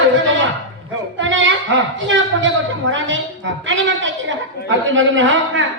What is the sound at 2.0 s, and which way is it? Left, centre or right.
Speech, right.